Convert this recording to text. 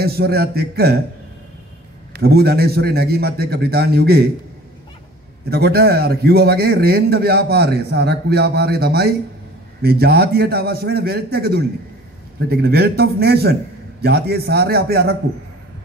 ධනේශ්වරයත් එක්ක, ප්‍රභූ ධනේශ්වරයේ නැගීමත් එක්ක බ්‍රිතාන්‍ය යුගයේ එතකොට අර කිව්වා වගේ රේන්ද ව්‍යාපාරය සහ අරක්කු ව්‍යාපාරය තමයි මේ ජාතියට අවශ්‍ය වෙන වෙල්ත් එක දුන්නේ. ඒ කියන්නේ wealth of nation, ජාතියේ සාරය අපේ අරක්කු.